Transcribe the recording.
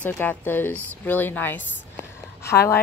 Also got those really nice highlighters.